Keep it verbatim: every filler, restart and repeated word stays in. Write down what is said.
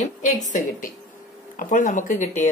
X കിട്ടി. അപ്പോൾ നമുക്ക് കിട്ടിയത്.